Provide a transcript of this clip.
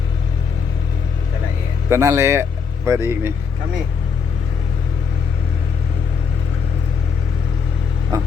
สระแอ ตัวนั้นเลยเปิดอีกนี่ ครับนี่ อ้าว